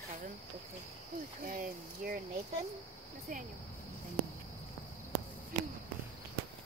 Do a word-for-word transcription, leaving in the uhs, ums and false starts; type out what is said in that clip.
Kevin. Okay. And you're Nathan? Nathaniel. Nathaniel.